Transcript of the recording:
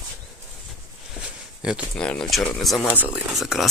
Я тут, наверное, вчора не замазали і не закрасили.